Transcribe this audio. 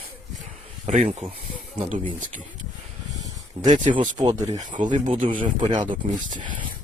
Ринку на Дубінській. Де ці господарі, коли буде вже порядок в місті?